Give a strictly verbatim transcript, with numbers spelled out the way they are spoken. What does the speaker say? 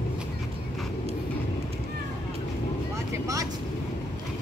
पाँच है पाँच।